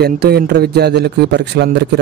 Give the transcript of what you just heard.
10th inter విద్యార్థులకి పరీక్షలందరికీ.